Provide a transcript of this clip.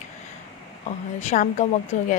और शाम का वक्त हो गया।